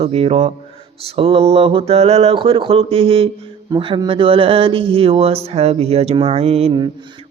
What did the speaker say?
صغيرا. صلى الله تعالى على خير خلقه محمد وعلى آله وأصحابه أجمعين.